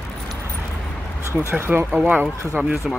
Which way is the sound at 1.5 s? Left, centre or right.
Right.